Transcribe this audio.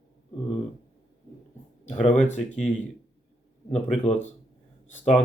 Гравець, який, наприклад, стане.